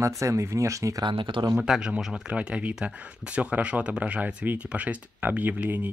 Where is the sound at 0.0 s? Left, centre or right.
Right.